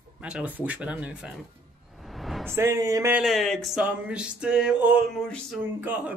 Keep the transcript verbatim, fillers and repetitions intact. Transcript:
من چقدر فوش بدم نمی‌فهمم. Seni melek sanmıştım, olmuşsun kahpe.